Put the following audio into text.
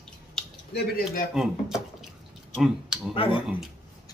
A little bit left.